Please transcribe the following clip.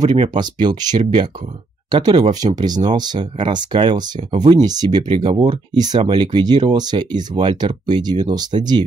Вовремя поспел к Щербякову, который во всем признался, раскаялся, вынес себе приговор и самоликвидировался из Вальтер П-99.